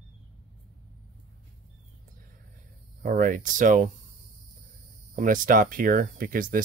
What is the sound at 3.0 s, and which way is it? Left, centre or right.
Speech, right.